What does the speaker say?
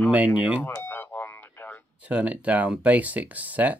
Menu, turn it down, basic set.